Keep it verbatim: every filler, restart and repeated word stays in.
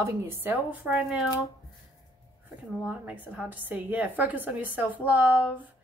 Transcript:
Loving yourself right now. Freaking light makes it hard to see. Yeah, focus on your self-love.